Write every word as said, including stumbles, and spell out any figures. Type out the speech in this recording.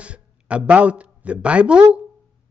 About the Bible?